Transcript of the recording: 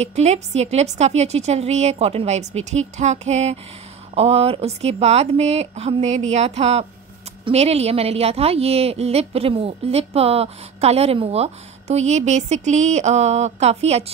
ये क्लिप्स काफ़ी अच्छी चल रही है, कॉटन वाइप्स भी ठीक ठाक है। और उसके बाद में हमने लिया था, मेरे लिए मैंने लिया था ये lip colour remover. तो ये बेसिकली काफ़ी अच्छा।